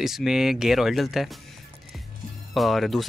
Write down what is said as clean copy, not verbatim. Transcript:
इसमें gear oil डलता है और दूसरा।